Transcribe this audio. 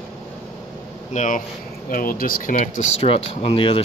Now I will disconnect the strut on the other